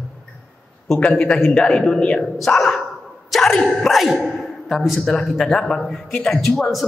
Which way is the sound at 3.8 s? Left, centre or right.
Centre.